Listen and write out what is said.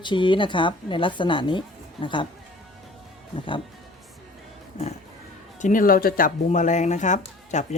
ชี้นะครับในลักษณะนี้นะครับ ทีนี้เราจะจับบูมเมอแรงนะครับจับ